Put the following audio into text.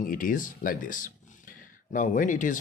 It is like this. Now when it is